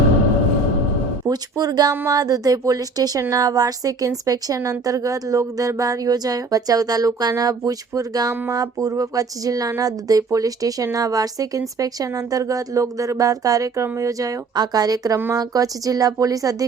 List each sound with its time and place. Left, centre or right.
1.3 s speech: right